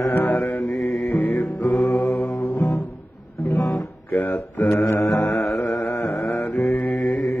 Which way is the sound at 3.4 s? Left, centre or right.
Left.